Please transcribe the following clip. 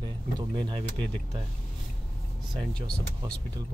तो main highway पे दिखता है Saint Joseph hospital.